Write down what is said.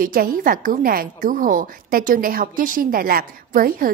Chữa cháy và cứu nạn, cứu hộ tại trường Đại học Yersin Đà Lạt với hơn.